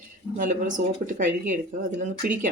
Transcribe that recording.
നല്ലപോലെ സോപ്പിട്ട് കഴുകിയെടുക്കുക. അതിലൊന്ന് പിടിക്കണം.